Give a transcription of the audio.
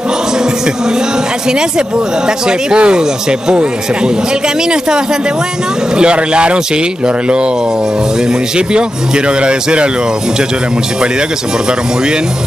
Al final se pudo, Se pudo, se pudo, se pudo. El camino está bastante bueno. Lo arreglaron, sí, lo arregló el municipio. Quiero agradecer a los muchachos de la municipalidad que se portaron muy bien.